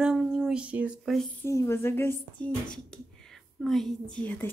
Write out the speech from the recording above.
Огромнющее спасибо за гостинчики, мои деточки.